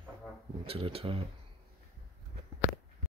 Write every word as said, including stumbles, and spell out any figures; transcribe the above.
Move to the top.